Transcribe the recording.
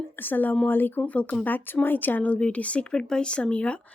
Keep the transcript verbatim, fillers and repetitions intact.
আসসালামু আলাইকুম, welcome back to my channel Beauty Secret by Samira.